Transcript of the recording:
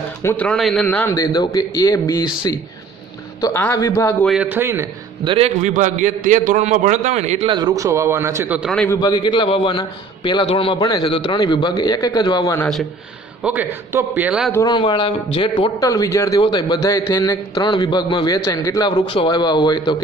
હું ત્રણેયને નામ દઈ દઉં કે ABC. તો આ વિભાગોએ થઈને દરેક વિભાગે તે ધોરણમાં ભણતા હોય ને એટલા જ વૃક્ષો વાવવાના છે. તો ત્રણેય વિભાગે કેટલા વાવવાના? પહેલા ધોરણમાં ભણે છે તો ત્રણેય વિભાગે એક એક જ વાવવાના છે. ઓકે, તો પહેલા ધોરણવાળા જે ટોટલ વિદ્યાર્થીઓ હતા એ બધાય થઈને ત્રણ વિભાગમાં વહેંચાઈને કેટલા વૃક્ષો વાવ્યા હોય? તો કે